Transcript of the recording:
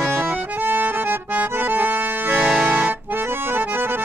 (no speech)